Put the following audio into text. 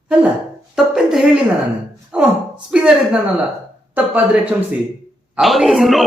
ಅಲ್ಲ, ತಪ್ಪೆಂತ ಹೇಳಿಲ್ಲ ನಾನು. ಅವ ಸ್ಪಿನ್ನರ್ ಇದ್ನಲ್ಲ, ತಪ್ಪಾದ್ರೆ ಕ್ಷಮಿಸಿ. ಅವನಿಗೆ ಸ್ವಲ್ಪ.